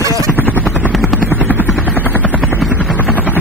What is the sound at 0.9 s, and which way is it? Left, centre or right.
Helicopter, centre.